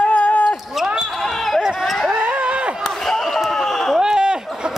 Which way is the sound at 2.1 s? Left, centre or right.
Right.